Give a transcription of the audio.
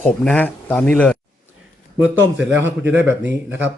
ผมนะฮะตามนี้เลย เมื่อต้มเสร็จแล้วครับคุณจะได้แบบนี้นะครับ